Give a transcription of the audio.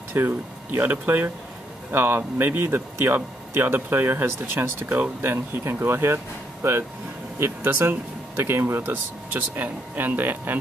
To the other player. Maybe the other player has the chance to go, then he can go ahead. But if doesn't, the game will just end, and the